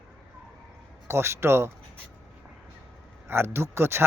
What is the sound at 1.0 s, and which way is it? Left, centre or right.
Speech, right.